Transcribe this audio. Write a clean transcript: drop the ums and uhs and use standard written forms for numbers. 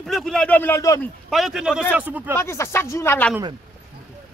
Plen kounye a dòmi l al dòmi. Pa gen okenn negosyasyon pou pèp. Pa gen sa, chak jou n ap la nou menm.